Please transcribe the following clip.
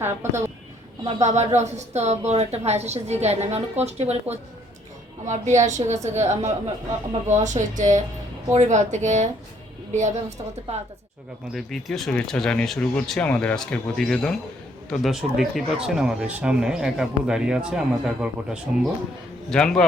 খারাপ কথা। আমার বাবার অসুস্থ, বড় একটা ভাই এসে জিগায় না। আমি অনেক কষ্ট করে আমার বিয়ে হয়ে গেছে, আমার আমার আমার বয়স হয়েছে, পরিবার থেকে বিয়ার ব্যবস্থা করতে পারতেছে। দর্শক, আপনাদের প্রীতি ও শুভেচ্ছা জানিয়ে শুরু করছি আমাদের আজকের প্রতিবেদন। তো দর্শক, দেখতেই পাচ্ছেন আমাদের সামনে এক আপু দাঁড়িয়ে আছে, আমরা তার গল্পটা শুনবো, জানবো।